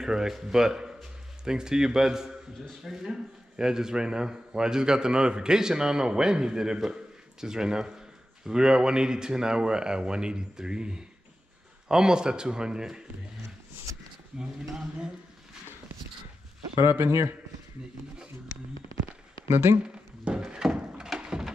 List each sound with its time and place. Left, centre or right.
0.0 s a man's voice: centre
16.8 s speech: right
19.4 s speech: right
19.8 s a sound: right